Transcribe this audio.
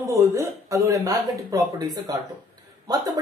போது அதோட மேக்னெட்டிக் ப்ராப்பர்ட்டிஸை காட்டும். மற்றபடி.